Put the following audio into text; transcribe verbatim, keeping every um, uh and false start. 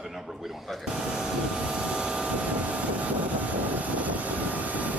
A number, we don't have. Okay.